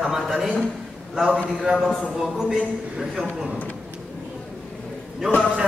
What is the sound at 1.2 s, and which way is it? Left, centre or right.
A man's voice, centre.